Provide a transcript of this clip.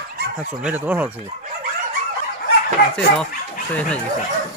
看准备了多少猪啊！这头吹他一个。